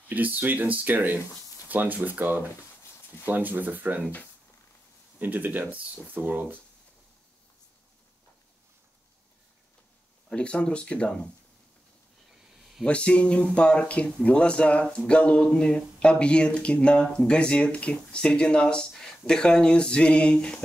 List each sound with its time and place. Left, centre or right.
0.1 s speech: right
5.2 s speech: right
10.3 s speech: left
12.3 s a sound: centre
12.8 s speech: left
18.9 s a sound: centre